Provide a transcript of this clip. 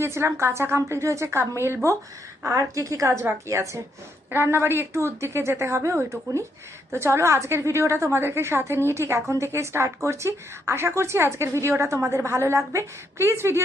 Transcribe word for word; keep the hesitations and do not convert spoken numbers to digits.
দিয়েছিলাম, কাঁচা কমপ্লিট হয়েছে, মেলবো। আর কি কি কাজ বাকি আছে, রান্নাবাড়ি একটু দিকে যেতে হবে ওইটুকুনি। তো চলো আজকের ভিডিওটা তোমাদেরকে সাথে নিয়ে ঠিক এখন থেকে স্টার্ট করছি। আশা করছি আজকের ভিডিওটা তোমাদের ভালো লাগবে। Please video.